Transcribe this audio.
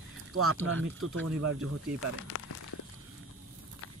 তো আপনার মৃত্যু তো অনিবার্য হতেই পারে।